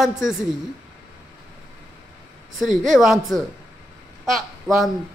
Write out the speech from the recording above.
One, two, three。Three で one, two。あ、one。